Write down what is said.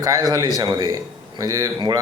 काय झालं याच्यामध्ये? म्हणजे मुळा.